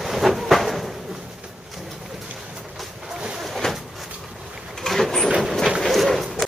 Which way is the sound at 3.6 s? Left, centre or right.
Centre.